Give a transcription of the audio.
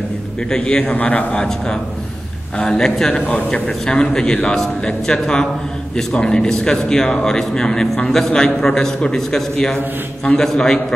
तो बेटा ये हमारा आज का लेक्चर और चैप्टर 7 का ये लास्ट लेक्चर था जिसको हमने डिस्कस किया और इसमें हमने fungus like protist को डिस्कस किया। Fungus like.